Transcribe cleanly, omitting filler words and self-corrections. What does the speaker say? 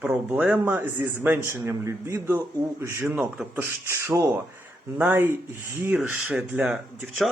Проблема зі зменшенням лібідо у жінок. Тобто, що найгірше для дівчат.